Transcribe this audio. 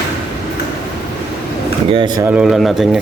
Guys, halo lang natin.